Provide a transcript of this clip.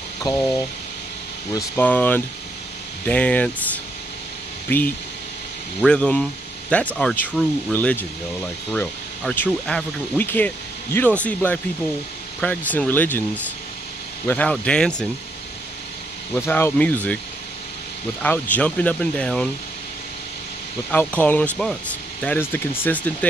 Call, respond, dance, beat, rhythm. That's our true religion, yo, like for real. Our true African, we can't, you don't see black people practicing religions without dancing, without music, without jumping up and down, without call and response. That is the consistent thing.